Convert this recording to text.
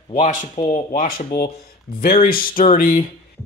Washable, very sturdy.